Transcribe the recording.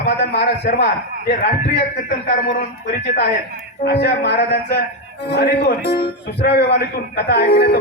समाधान महाराज शर्मा जे राष्ट्रीय कीर्तनकार म्हणून परिचित आहेत, अशा महाराजांचं वाणीतून, सुश्राव्य वाणीतून कथा ऐकण्याचं.